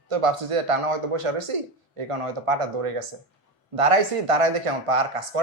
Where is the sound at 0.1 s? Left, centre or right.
Right.